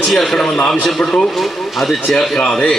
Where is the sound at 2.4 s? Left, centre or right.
Centre.